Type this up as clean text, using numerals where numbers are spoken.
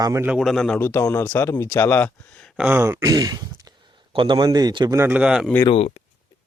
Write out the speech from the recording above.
కామెంట్లో కూడా నన్ను అడుగుతూ ఉన్నారు, సార్ మీ చాలా కొంతమంది చెప్పినట్లుగా మీరు.